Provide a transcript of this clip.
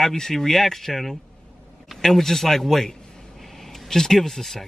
IBC Reacts channel and was just like, wait, just give us a second.